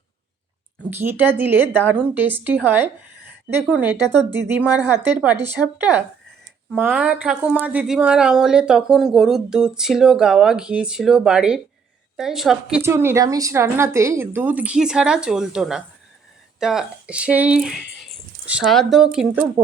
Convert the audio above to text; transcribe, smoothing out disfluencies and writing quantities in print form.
ঘিটা দিলে দারুণ টেস্টি হয়। দেখুন, এটা তো দিদিমার হাতের পাটিসাপটা। মা ঠাকুমা দিদিমার আমলে তখন গরুর দুধ ছিল, গাওয়া ঘি ছিল বাড়ির, তাই সব কিছু নিরামিষ রান্নাতেই দুধ ঘি ছাড়া চলতো না। তা সেই স্বাদও কিন্তু।